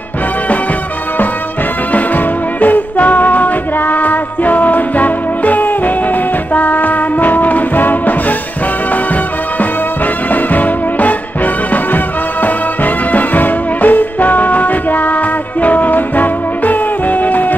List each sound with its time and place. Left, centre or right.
1.9 s music: left
10.3 s music: left